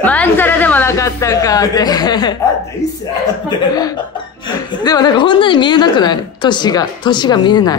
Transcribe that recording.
まんざらでもなかったかって。あ、でいっすよ。でもなんか本当に見えなくない？年が見えない。